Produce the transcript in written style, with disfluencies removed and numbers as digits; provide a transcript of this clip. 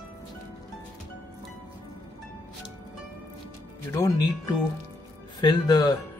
You don't need to fill the